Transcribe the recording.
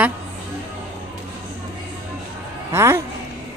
Ha?